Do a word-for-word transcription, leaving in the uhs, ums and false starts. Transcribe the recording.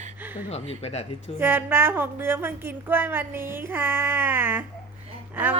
ต้นหอมหยิบกระดาษทิชชู่ เกิดมาหกเดือนเพิ่งกินกล้วยวันนี้ค่ะ เอา